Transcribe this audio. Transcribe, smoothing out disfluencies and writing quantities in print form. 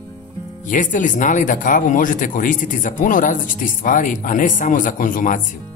Jeste li znali da kavu možete koristiti za puno različitih stvari, a ne samo za konzumaciju?